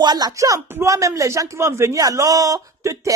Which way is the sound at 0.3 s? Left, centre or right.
Right.